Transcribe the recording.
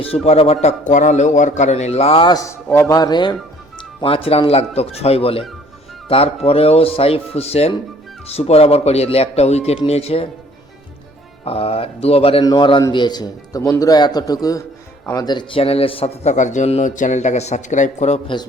Super ওভারটা করালো ওর কারণে last ওভারে 5 রান লাগতো 6 বলে, তারপরেও সাইফ হোসেন সুপার ওভার করিয়ে দিলে, একটা উইকেট নিয়েছে আর 2 ওভারে 9 রান দিয়েছে। তো বন্ধুরা, এতটুকু। আমাদের চ্যানেলের সাথে থাকার জন্য চ্যানেলটাকে সাবস্ক্রাইব করো, ফেসবুক।